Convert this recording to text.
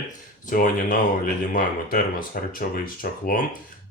Сьогодні на огляді маємо термос харчовий з чохлом.